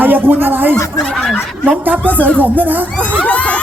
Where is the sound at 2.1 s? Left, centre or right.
Left.